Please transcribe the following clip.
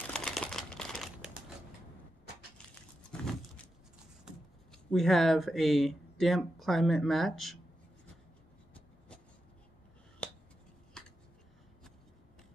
We have a damp climate match.